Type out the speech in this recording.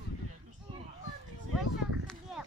Больше хлеб.